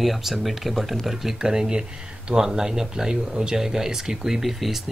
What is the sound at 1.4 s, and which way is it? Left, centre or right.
Speech, right.